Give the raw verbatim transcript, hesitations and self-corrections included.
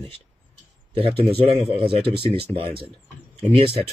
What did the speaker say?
Nicht. Das habt ihr nur so lange auf eurer Seite, bis die nächsten Wahlen sind. Und mir ist der